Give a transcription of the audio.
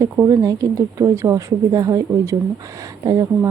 করে নেয়, কিন্তু একটু ওই যে অসুবিধা হয় ওই জন্য। তাই যখন।